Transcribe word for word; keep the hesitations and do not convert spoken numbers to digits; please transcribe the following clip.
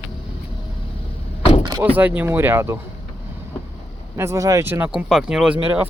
По задньому ряду. Незважаючи на компактні розміри.